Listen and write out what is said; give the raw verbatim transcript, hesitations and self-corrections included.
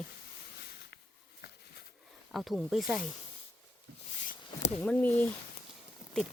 เอาถุงไปใส่ ถุงมันมี ติด